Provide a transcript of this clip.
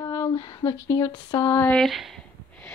Looking outside.